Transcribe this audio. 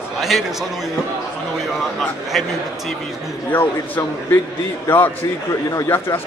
I hear this on all your like, head movement TV's movement. Yo, it's some big, deep, dark secret. You know, you have to ask.